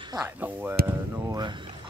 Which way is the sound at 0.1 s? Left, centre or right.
Centre.